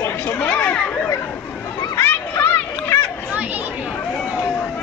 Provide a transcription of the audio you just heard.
I can't catch.